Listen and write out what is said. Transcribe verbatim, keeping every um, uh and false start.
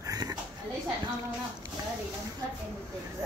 Listen, no, no, no. Dirty, don't touch anything.